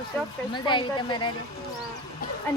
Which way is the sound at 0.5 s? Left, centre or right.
Centre.